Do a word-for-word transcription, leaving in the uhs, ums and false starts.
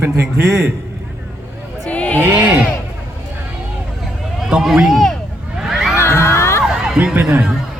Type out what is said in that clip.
เป็นเพลงที่ ที่ ต้องวิ่ง วิ่งไปไหน